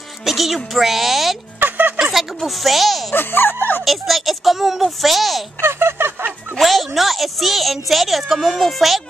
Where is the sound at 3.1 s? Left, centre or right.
Left.